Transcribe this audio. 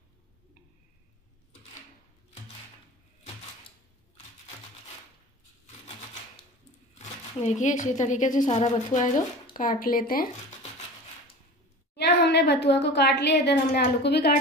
देखिए इसी तरीके से सारा बथुआ है जो काट लेते हैं। यहाँ हमने बथुआ को काट लिया, इधर हमने आलू को भी काट।